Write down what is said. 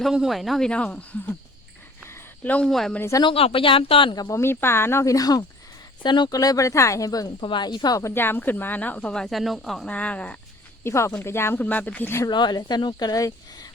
ลงห้วยเนาะพี่น้อง ลงห้วยมันนี่สนุกออกไปยามต้อนกับบ่มีปลาเนาะพี่น้อง สนุกก็เลยบริถ่ายให้เบิ่งเพราะว่าอีพ่อเพิ่นยามขึ้นมาเนาะเพราะว่าสนุกออกนากะอีพ่อเพิ่นก็ยามขึ้นมาเป็นที่เรียบร้อยแล้วสนุกก็เลย